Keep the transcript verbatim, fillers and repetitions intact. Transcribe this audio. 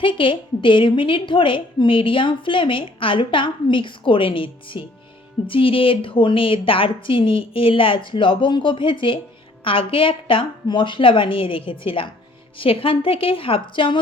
থেকে দেড় মিনিট ধরে মিডিয়াম ফ্লেমে আলুটা মিক্স করে নিচ্ছি। জিরে, ধনে, দারচিনি, এলাচ, লবঙ্গ ভেজে আগে একটা মশলা বানিয়ে রেখেছিলাম, সেখান থেকেই হাফ চামচ।